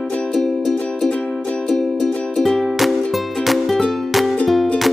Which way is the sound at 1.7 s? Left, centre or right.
Centre.